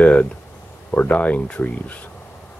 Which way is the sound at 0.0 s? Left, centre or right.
Centre.